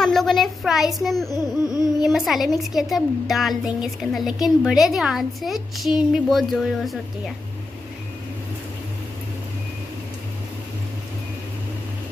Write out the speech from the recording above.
हम लोगों ने फ्राइज़ में ये मसाले मिक्स किए थे, अब डाल देंगे इसके अंदर, लेकिन बड़े ध्यान से, चीन भी बहुत ज़ोर ज़ोर से होती है।